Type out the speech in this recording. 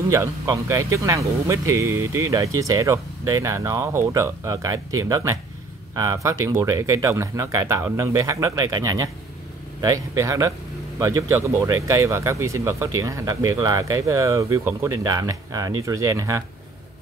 Hướng dẫn. Còn cái chức năng của humic thì Trí đã chia sẻ rồi. Đây là nó hỗ trợ cải thiện đất này, phát triển bộ rễ cây trồng này, nó cải tạo nâng pH đất đây cả nhà nhé. Đấy, pH đất và giúp cho cái bộ rễ cây và các vi sinh vật phát triển, đặc biệt là cái vi khuẩn cố định đạm này, nitrogen này ha.